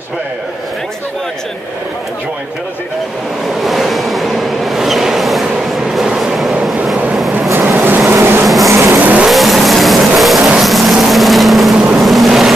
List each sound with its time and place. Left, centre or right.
3.6 s a sound: centre
7.5 s vehicle: right
9.3 s vehicle: centre
11.7 s vehicle: centre
12.0 s boat: centre